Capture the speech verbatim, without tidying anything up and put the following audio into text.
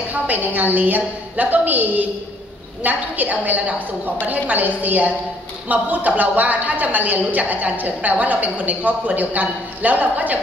เข้าไปในงานเลี้ยง แล้วก็มี นักธุรกิจแอมเวย์ระดับสูงของประเทศมาเลเซีย มาพูดกับเราว่าถ้าจะมาเรียนรู้จักอาจารย์เฉินแปลว่าเราเป็นคนในครอบครัวเดียวกัน แล้วเราก็จะ